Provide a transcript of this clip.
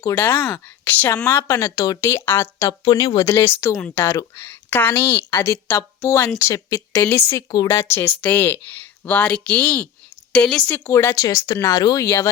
కూడా క్షమాపణతోటి ఆ తప్పుని వదిలేస్తూ ఉంటారు. కానీ అది తప్పు అని చెప్పి తెలిసి కూడా చేస్తే వారికి తెలిసి కూడా చేస్తున్నారు.